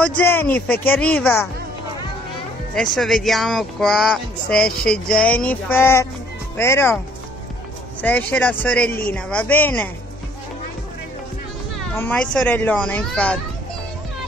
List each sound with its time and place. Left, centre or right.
0.0 s speech: centre
2.7 s speech: centre
8.0 s speech: centre
11.8 s speech: centre